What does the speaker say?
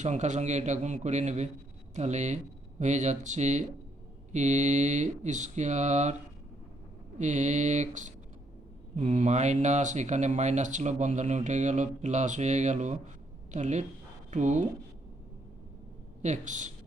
সংখ্যার সঙ্গে এটা গুণ করে নেবে, তাহলে হয়ে যাচ্ছে এ square x minus, এখানে মাইনাস ছিল, বন্ধনী উঠে গেল, প্লাস হয়ে গেল, তাহলে 2x।